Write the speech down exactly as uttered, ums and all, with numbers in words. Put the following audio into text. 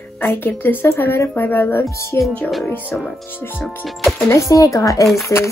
I give this a five out of five. I love Shein jewelry so much. They're so cute. The next thing I got is this.